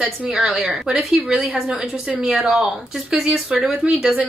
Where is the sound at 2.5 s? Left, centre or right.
Right.